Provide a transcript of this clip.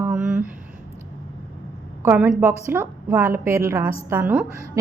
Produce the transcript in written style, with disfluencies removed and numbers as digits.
Comment బాక్స్లో వాళ్ళ పేర్లు రాస్తాను.